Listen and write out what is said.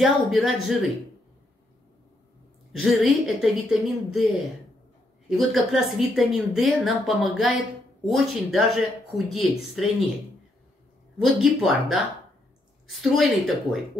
Убирать жиры. Жиры – это витамин D. И вот как раз витамин D нам помогает очень даже худеть, стройнеть. Вот гепард, да, стройный такой.